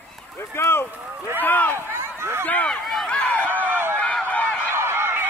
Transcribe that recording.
Let's go. Let's go. Let's go.